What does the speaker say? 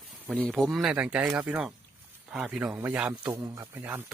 วันนี้ผมนายตั้งใจครับพี่น้อง พาพี่น้องมายามตรงครับมายาม